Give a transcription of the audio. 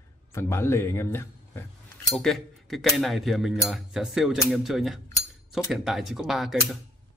Phần bán lề anh em nhé. Ok, cái cây này thì mình sẽ sale cho anh em chơi nhé. Shop hiện tại chỉ có 3 cây thôi.